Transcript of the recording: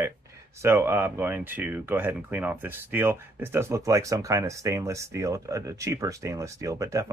So I'm going to go ahead and clean off this steel. This does look like some kind of stainless steel, a cheaper stainless steel, but definitely.